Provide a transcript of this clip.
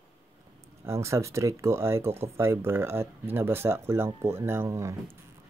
Ang substrate ko ay coco fiber at binabasa ko lang po ng